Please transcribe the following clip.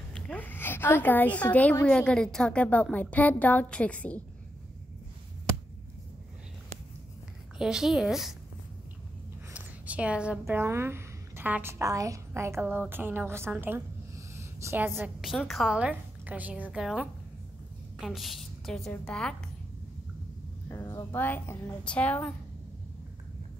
Hey guys, today we are going to talk about my pet dog, Trixie. Here she is. She has a brown patched eye, like a little cano or something. She has a pink collar, because she's a girl. And there's her back, her little butt, and her tail.